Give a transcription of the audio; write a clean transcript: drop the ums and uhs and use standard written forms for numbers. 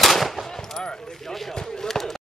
All right.